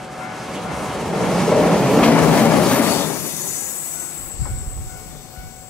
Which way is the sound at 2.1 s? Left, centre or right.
Centre.